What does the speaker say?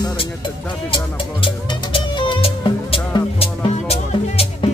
Estar en este chat, dice Ana Flores. Hinchada todas las flores.